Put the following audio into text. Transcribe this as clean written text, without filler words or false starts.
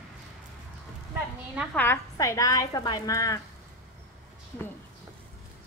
แบบนี้นะคะ ใส่ได้สบายมาก นี่